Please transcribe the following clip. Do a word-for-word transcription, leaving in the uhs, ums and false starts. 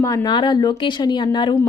మా నారా లోకేష్ అని అన్నారు.